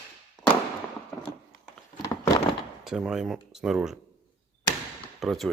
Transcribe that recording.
Це маємо снаружи. Працює.